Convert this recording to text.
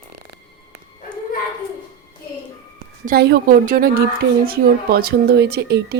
যাই হোক, ওর জন্য গিফট এনেছি, ওর পছন্দ হয়েছে, এইটাই।